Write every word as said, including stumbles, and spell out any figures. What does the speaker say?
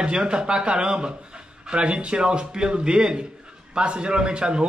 Adianta pra caramba. Pra gente tirar os pelos dele, passa geralmente à noite.